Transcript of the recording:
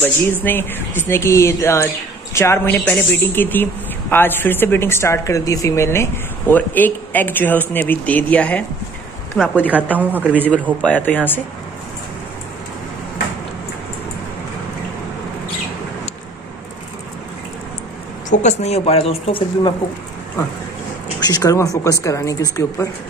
Budgies ने, जिसने कि 4 महीने पहले ब्रीडिंग की थी, आज फिर से ब्रीडिंग स्टार्ट कर दी फीमेल ने और एक एग जो है उसने अभी दे दिया है। तो मैं आपको दिखाता हूँ अगर विजिबल हो पाया तो। यहाँ से फोकस नहीं हो पा रहा दोस्तों, फिर भी मैं आपको कोशिश करूँगा फोकस कराने की उसके ऊपर।